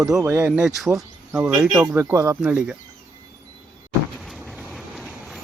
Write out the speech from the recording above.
ವಯ NH 4 ನಾವು right ಹೋಗಬೇಕು ಹರಪನಹಳ್ಳಿಗೆ.